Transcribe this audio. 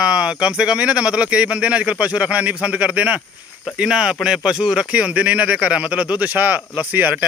कम से कम इन्हां दा मतलब केई बंदे ना अजकल पशु रक्खना नहीं पसंद करदे ना, तां इन्हां अपने पशु रक्खे होंदे ने इन्हां दे घरै, मतलब दुद्ध छाह लस्सी हर।